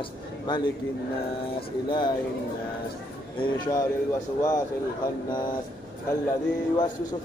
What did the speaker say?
ملك الناس، إله الناس، من شر الوسواس الخناس، الذي يوسوس.